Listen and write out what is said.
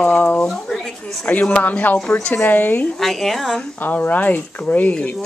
Are you mom helper today? I am. All right, great.